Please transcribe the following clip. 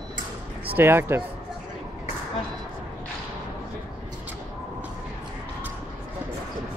Stay active.